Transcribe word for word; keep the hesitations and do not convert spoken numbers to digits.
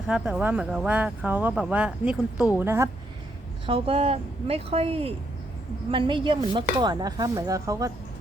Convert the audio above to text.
ครับแต่ว่าเหมือนกับว่าเขาก็แบบว่านี่คุณตู่นะครับ เขาก็ไม่ค่อย มันไม่เยอะเหมือนเมื่อก่อนนะครับ เหมือนกับเขาก็